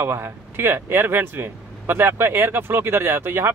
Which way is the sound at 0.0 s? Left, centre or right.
Right.